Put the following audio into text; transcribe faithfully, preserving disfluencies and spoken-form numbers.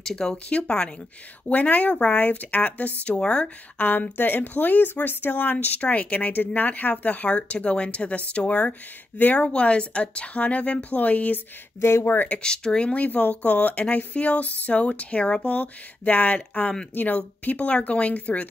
To go couponing. When I arrived at the store, um, the employees were still on strike and I did not have the heart to go into the store. There was a ton of employees. They were extremely vocal, and I feel so terrible that, um, you know, people are going through